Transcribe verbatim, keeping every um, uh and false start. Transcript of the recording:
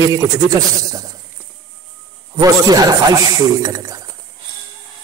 कुछ भी कर सकता था, वो उसकी हर ख्वाहिश पूरी करता था।